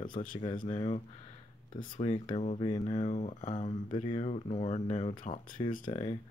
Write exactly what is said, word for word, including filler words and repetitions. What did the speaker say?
Let's let you guys know this week there will be no um, video nor no Talk Tuesday.